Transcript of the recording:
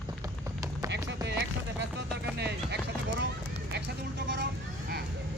একসাথে একসাথে, ব্যস্ত হওয়ার দরকার নেই, একসাথে করো, একসাথে উল্টো করো। হ্যাঁ।